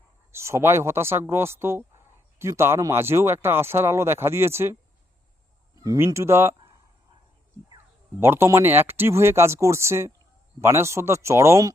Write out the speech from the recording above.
সবাই হতাশাগ্রস্ত, কিন্তু তার মাঝেও একটা আশার আলো দেখা দিয়েছে। মিন্টুদা বর্তমানে অ্যাক্টিভ হয়ে কাজ করছে। বানেশ্বরদা চরম।